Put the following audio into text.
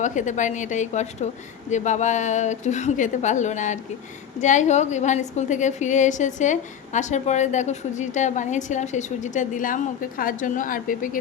খেতে পারেনি, এটাই কষ্ট যে বাবা একটু খেতে পারলো না আর কি। যাই হোক, ইভান স্কুল থেকে ফিরে এসেছে। আসার পরে দেখো সুজিটা বানিয়েছিলাম, সেই সুজিটা দিলাম ওকে খাওয়ার জন্য। আর পেঁপে।